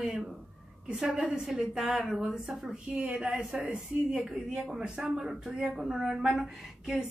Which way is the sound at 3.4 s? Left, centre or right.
Centre.